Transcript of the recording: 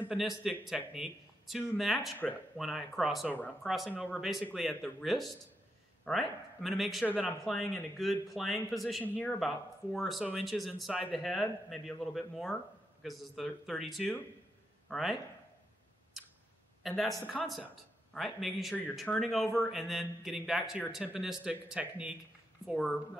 Tympanistic technique to match grip when I cross over. I'm crossing over basically at the wrist. All right, I'm going to make sure that I'm playing in a good playing position here, about 4 or so inches inside the head, maybe a little bit more because it's the 32. All right, and that's the concept. All right, making sure you're turning over and then getting back to your tympanistic technique for